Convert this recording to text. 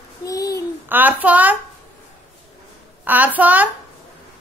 Neel. R for? R for?